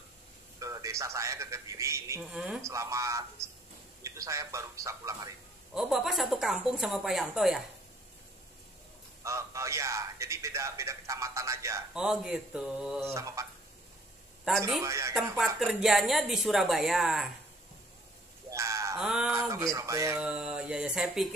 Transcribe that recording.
ke desa saya, ke Kediri ini. Selama itu saya baru bisa pulang hari ini. Oh, Bapak satu kampung sama Pak Yanto ya? Ya, jadi beda beda kecamatan aja. Oh gitu. Sama Pak Tadi Surabaya gitu, tempat Pak. Kerjanya di Surabaya. Ya, Oh merantau ke gitu. Surabaya. Ya, saya pikir.